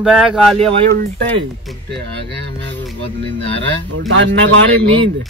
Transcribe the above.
Bag आ लिया भाई उल्टे उल्टे आ गए, हमें बहुत नींद आ रहा है। उल्टा अन्ना को आ रही नींद।